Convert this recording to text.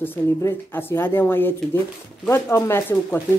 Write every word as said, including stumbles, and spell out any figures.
To celebrate as you added one year today. God Almighty will continue.